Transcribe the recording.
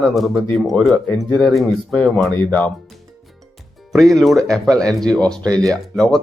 നിർമ്മിതിയും ഒരു എഞ്ചിനീയറിംഗ് വിസ്മയവുമാണ് ഈ dam. Prelude FLNG Australia.